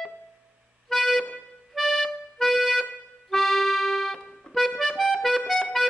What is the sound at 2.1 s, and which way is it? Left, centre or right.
Accordion, centre.